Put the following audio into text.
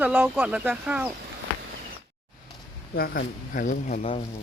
จะรอก่อนนะจ๊ะข้าว แล้วหันถ่ายรูปหันหน้าไปทาง